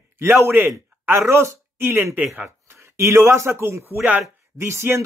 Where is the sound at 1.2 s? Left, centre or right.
Right.